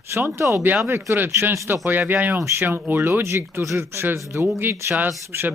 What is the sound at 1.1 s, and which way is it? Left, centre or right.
Speech, right.